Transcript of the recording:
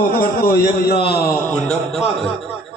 કરતો યજ્ઞ મંડપમાં ગયો.